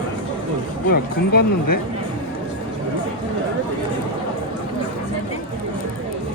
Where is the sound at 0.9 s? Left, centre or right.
Left.